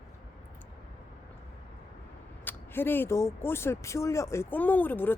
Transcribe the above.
해레이도 꽃을 피우려, 꽃몽울이 물어.